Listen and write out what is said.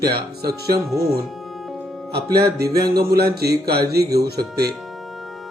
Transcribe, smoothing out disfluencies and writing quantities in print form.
सक्षम होऊन आपल्या दिव्यांग मुलांची काळजी घेऊ शकते.